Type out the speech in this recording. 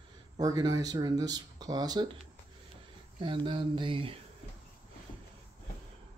Organizer in this closet, and then the